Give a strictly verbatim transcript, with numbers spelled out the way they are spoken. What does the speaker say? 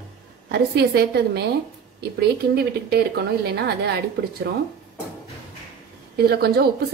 அரிசியை சேர்த்ததுமே இப்படியே கிண்டி விட்டுக்கிட்டே இருக்கணும், இல்லைன்னா அது அடி பிடிச்சிரும். இதில் கொஞ்சம் உப்பு.